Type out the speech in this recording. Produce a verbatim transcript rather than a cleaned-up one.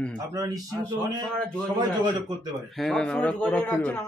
আপনারা নিশ্চিন্ত মনে সবাই যোগাযোগ করতে পারেন। হ্যাঁ, না না, ওরা ওরা খুবই ভালো।